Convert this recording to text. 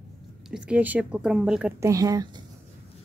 इसकी एक शेप को क्रम्बल करते हैं।